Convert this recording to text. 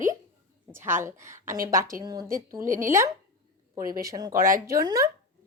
ঝাল। আমি বাটির মধ্যে তুলে নিলাম পরিবেশন করার জন্য।